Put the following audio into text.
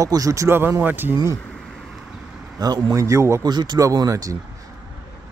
Wakojotilwa pvanu watrini. Umwenge wo wakojotilwa pvanu watrini.